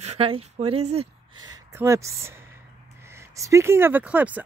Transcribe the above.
Right? What is it? Eclipse. Speaking of eclipse,